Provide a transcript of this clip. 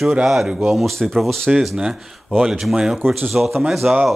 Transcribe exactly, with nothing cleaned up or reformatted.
Horário, igual eu mostrei para vocês, né? Olha, de manhã o cortisol está mais alto.